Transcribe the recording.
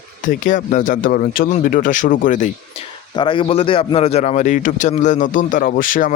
থেকে আপনারা জানতে পারবেন। চলুন ভিডিওটা শুরু করে দেই। তার আগে বলে দিই, আপনারা যারা আমার ইউটিউব চ্যানেলে নতুন তারা অবশ্যই আমার